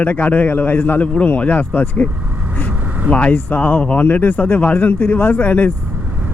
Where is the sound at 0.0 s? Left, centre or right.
Left.